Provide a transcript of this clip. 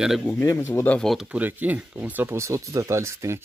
Área gourmet, mas eu vou dar a volta por aqui, que eu vou mostrar para vocês outros detalhes que tem aqui.